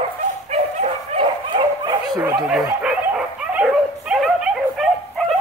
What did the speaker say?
See what they do.